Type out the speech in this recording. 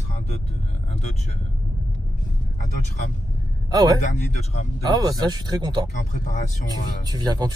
Un Dodge Ram. Ah ouais. Le dernier Dodge Ram. Ah bah ça, je suis très content. Qui est en préparation. Tu viens quand tu